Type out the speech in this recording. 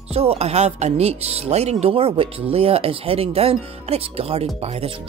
So I have a neat sliding door which Leia is heading down, and it's guarded by this